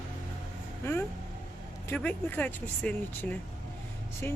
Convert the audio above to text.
Hı? Köpek mi kaçmış senin içine? Senin